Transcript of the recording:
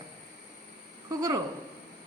കുകുറു.